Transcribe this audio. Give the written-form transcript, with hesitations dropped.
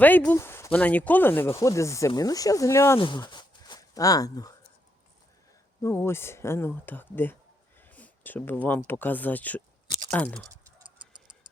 Вейбул, вона ніколи не виходить з зими. Ну, зараз глянемо. А, ну. Ну ось, а ну так, де? Щоб вам показати, що. А ну.